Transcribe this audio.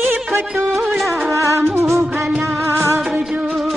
પટોળા મોઘા લાવજો.